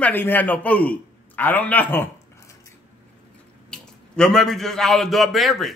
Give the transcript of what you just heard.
Might not even have no food. I don't know. It may be just all adult beverage.